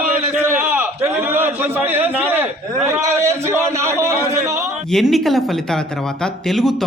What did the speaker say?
ఎన్నికల ఫలితాల తర్వాత తెలుగు.